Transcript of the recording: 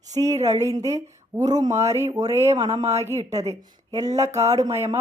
சீரழிந்து உருமாறி ஒரே வனமாகி விட்டது. எல்லாம் காடு மயமாக.